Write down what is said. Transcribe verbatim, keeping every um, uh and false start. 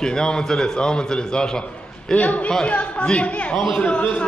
Am înțeles, am înțeles, așa. E, hai, zi, am înțeles, trebuie să